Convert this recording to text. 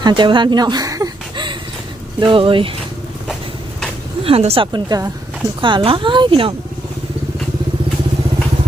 หันใจบ่ทันพี่น้อง โดย หันโทรศัพท์เพิ่นก็ลูกค้าหลายพี่น้อง